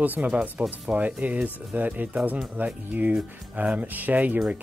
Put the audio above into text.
Awesome about Spotify is that it doesn't let you share your